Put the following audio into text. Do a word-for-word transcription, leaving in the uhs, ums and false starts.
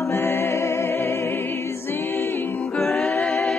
Amazing Grace.